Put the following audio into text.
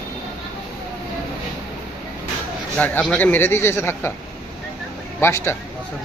গাড়ি আপনাকে মেরে দিয়েছে এসে ধাক্কা বাসটা?